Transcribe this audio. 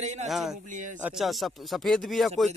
हाँ, अच्छा, सफेद भी है कोई।